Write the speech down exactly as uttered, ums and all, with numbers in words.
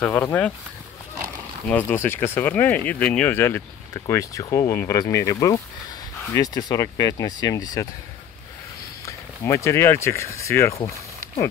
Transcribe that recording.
Саворне. У нас досочка Саворне, и для нее взяли такой чехол, он в размере был двести сорок пять на семьдесят. Материальчик сверху, ну,